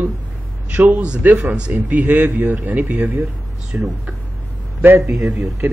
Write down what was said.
Shows the difference in behavior. يعني إيه behavior؟ سلوك. Bad behavior كده.